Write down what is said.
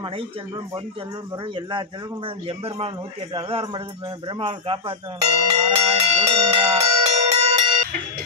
மனை செல்வம், பொன் செல்வம், பொருள் எல்லா செல்வமும் எம்பெருமாள் 108 அவதாரம் எடுத்து பெருமாள் காப்பாற்ற. நாராயண கோவிந்தா.